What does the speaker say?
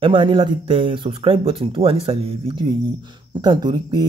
Ẹ máa ní láti tẹ subscribe button tó wà nísàlẹ̀ fídíò yìí nítorí pé.